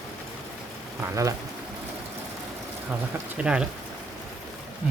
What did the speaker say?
ผ่านแล้วล่ะ เอาละครับใช้ได้แล้ว